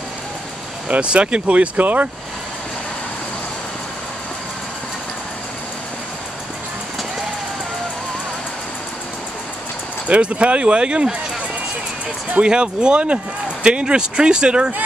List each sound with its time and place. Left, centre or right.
0.8 s speech: right
10.0 s speech: right
12.4 s speech: centre